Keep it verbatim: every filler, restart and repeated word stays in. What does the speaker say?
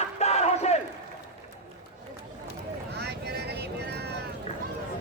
Akter Hossain.